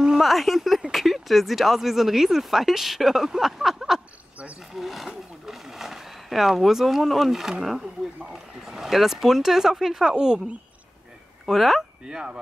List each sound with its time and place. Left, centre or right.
0.2 s speech: centre
4.7 s a sound: centre
8.3 s speech: centre
11.4 s speech: centre
12.0 s speech: centre